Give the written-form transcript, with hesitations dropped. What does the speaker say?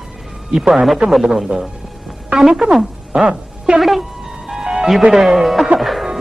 ഇപ്പൊ അനക്കം വല്ലതുമുണ്ടോ? അനക്കമോ? ആ. എവിടെ? ഇവിടെ.